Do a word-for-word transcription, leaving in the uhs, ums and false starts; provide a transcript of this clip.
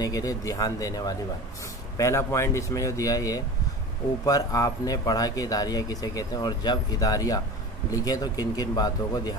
के लिए ध्यान देने वाली बात। पहला पॉइंट इसमें जो दिया है ये, ऊपर आपने पढ़ा कि इदारिया किसे कहते हैं और जब इदारिया लिखे तो किन किन बातों को ध्यान।